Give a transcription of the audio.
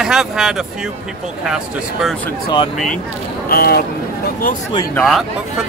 I have had a few people cast aspersions on me, but mostly not. But for